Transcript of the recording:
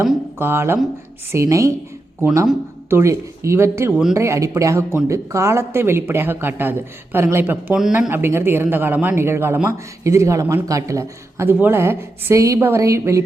காலம், சினை, குணம், தொழில் இவற்றில் ஒன்றை அடிப்படையாக கொண்டு காலத்தை வெளிப்படையாக காட்டாது. பாருங்களேன், இப்போ பொன்னன் அப்படிங்கிறது இறந்த காலமாக, நிகழ்காலமாக, எதிர்காலமான்னு காட்டலை. அதுபோல் செய்பவரை